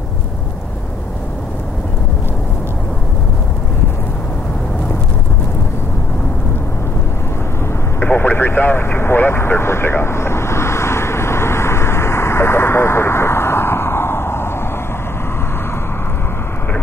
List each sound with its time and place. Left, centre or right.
8.0 s vehicle: left